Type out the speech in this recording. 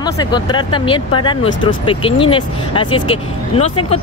Vamos a encontrar también para nuestros pequeñines, así es que nos encontramos.